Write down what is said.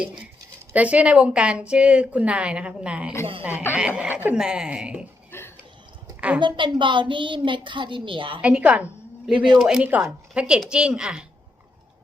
แต่ชื่อในวงการชื่อคุณนายนะคะ คุณนายคุณนายคุณนาย อ่ะ มันเป็นบราวนี่แมคคาเดเมีย ไอ้นี้ก่อน รีวิวไอ้นี้ก่อน packaging อ่ะ